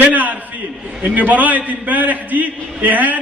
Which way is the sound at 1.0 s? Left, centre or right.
Right.